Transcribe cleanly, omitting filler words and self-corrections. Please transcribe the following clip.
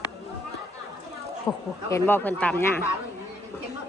โอ้โห เห็นบ่เพิ่นตำเนี่ย